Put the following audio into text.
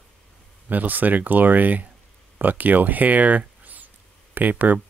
Metal Slader Glory, Bucky O'Hare, Paper.